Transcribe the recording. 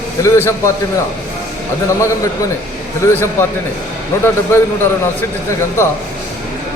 Telugu Desam party మీద అది నమ్మకం పెట్టుకొని తెలుగుదేశం పార్టీని 175, 164 సీట్లు ఇచ్చిన ఘనత.